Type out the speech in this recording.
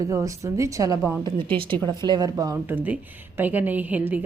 వస్తుంది, చాలా బాగుంటుంది, టేస్టీ కూడా, ఫ్లేవర్ బాగుంటుంది. పైగా నెయ్యి హెల్దీగా.